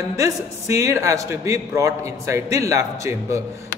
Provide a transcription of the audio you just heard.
And this seed has to be brought inside the lab chamber.